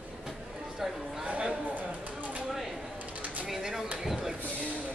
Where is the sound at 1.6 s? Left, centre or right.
Right.